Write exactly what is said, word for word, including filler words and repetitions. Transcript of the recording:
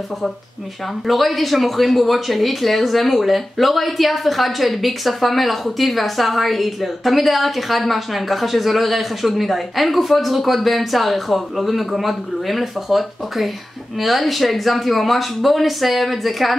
לפחות משם. לא ראיתי שמוכרים בובות של היטלר, זה מעולה. לא ראיתי אף אחד שהדביק שפם מלאכותי ועשה הייל היטלר. תמיד היה רק אחד מהשניים, ככה שזה לא ייראה חשוד מדי. אין גופות זרוקות באמצע הרחוב, לא במקומות גלויים לפחות. אוקיי, נראה לי שהגזמתי ממש, בואו נסיים את זה כאן.